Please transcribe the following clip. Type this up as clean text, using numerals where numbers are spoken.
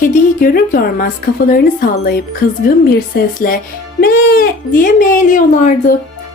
Kediyi görür görmez kafalarını sallayıp kızgın bir sesle "Me" diye meğliyorlardı.